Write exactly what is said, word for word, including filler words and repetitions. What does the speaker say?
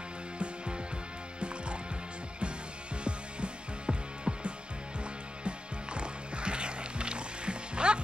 (no speech)